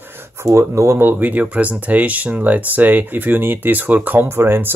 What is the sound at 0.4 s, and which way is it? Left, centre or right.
Speech, right.